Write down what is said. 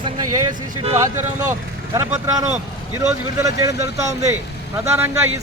సంఘం ఏఐసిసిటి ఆధ్వర్యంలో కరపత్రాలను ఈరోజు విడుదల చేయడం జరుగుతూ ఉంది. ప్రధానంగా ఈ